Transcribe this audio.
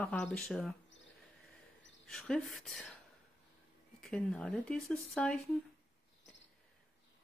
Arabische Schrift. Wir kennen alle dieses Zeichen.